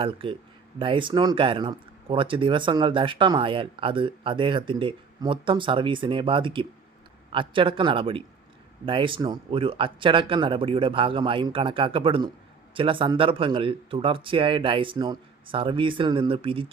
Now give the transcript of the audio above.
ഒരാൾക്ക് ഡയസ്നോൺ കാരണം കുറച്ച് ദിവസങ്ങൾ നഷ്ടമായാൽ അത് അദ്ദേഹത്തിന്റെ മൊത്തം സർവീസിനെ ബാധിക്കും. അച്ചടക്ക നടപടി. ഡയസ്നോൺ ഒരു അച്ചടക്ക നടപടിയുടെ ഭാഗമായും കണക്കാക്കപ്പെടുന്നു. ചില സന്ദർഭങ്ങളിൽ തുടർച്ചയായ ഡയസ്നോൺ സർവീസിൽ നിന്ന്.